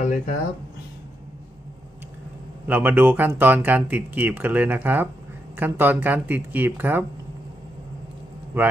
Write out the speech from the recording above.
เลยครับ เรามาดูขั้นตอนการติดกีบกันเลยนะครับ ขั้นตอนการติดกีบครับ